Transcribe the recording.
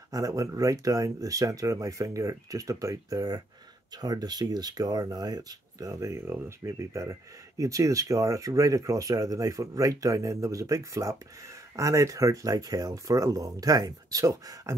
And it went right down the center of my finger, just about there. It's hard to see the scar now. It's, oh, there you go, that's maybe better. You can see the scar, it's right across there. The knife went right down in. There was a big flap, and it hurt like hell for a long time. So I'm